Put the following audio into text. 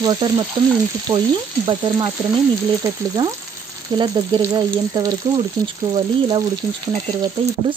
Water మొత్తం ఇంకిపోయి butter మాత్రమే మిగిలేటట్లుగా ఇలా దగ్గరగా అయ్యేంత వరకు ఉడికించుకోవాలి. ఇలా ఉడికించుకున్న తర్వాత ఇప్పుడు